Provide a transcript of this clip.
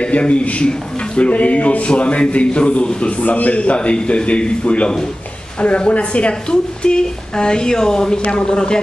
Agli amici quello che io ho solamente introdotto sulla beltà dei tuoi lavori. Allora, buonasera a tutti, io mi chiamo Dorotea.